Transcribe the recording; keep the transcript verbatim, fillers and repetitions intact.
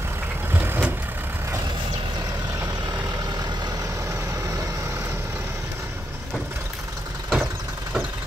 (no speech)